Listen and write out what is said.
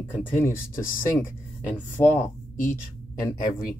Continues to sink and fall each and every